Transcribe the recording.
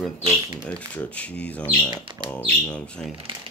We're going to throw some extra cheese on that. Oh, you know what I'm saying?